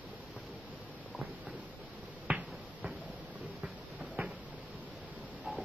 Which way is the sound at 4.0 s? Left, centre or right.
Right.